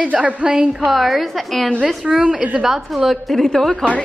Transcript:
Kids are playing cars and this room is about to look, did they throw a car?